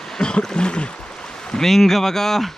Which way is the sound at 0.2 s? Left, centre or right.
Left.